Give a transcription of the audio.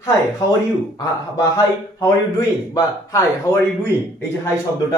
Hi, how are you বা hi, how are you doing বা hi, how are you doing, এই যে high শব্দটা।